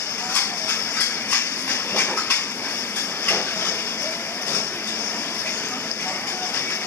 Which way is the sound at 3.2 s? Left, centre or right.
Left.